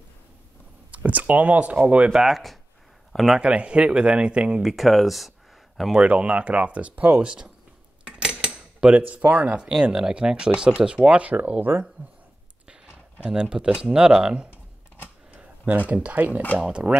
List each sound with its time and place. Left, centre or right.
0.9 s speech: right
2.1 s speech: centre
3.1 s a sound: centre
3.3 s speech: right
4.6 s speech: centre
5.9 s speech: right
8.0 s cutlery: centre
8.9 s speech: right
9.6 s speech: centre
11.7 s speech: right
12.6 s speech: centre
15.3 s tick-tock: right
15.9 s speech: right
16.8 s speech: centre